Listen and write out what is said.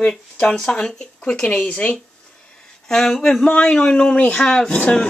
We've done something quick and easy. With mine, I normally have some